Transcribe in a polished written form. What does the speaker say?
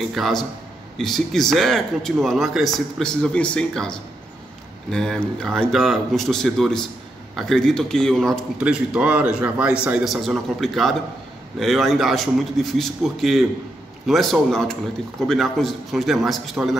Em casa. E se quiser continuar no acrescento, precisa vencer em casa, né? Ainda alguns torcedores acreditam que o Náutico com 3 vitórias já vai sair dessa zona complicada, né? Eu ainda acho muito difícil, porque não é só o Náutico, né? Tem que combinar com os demais que estão ali.